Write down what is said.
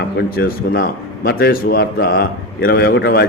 జ్ఞాపకం చేసుకుందాం. మత్తయి సువార్త 21వ.